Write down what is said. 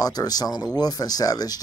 Author of Song of the Wolf and Savage.